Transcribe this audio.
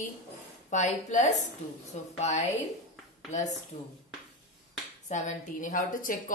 5 plus 2. So 5 plus 2. 17. You have to check.